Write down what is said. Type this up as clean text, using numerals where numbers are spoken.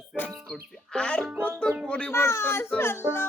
Change করছি, আর কত পরিবর্তন। মাশাআল্লাহ।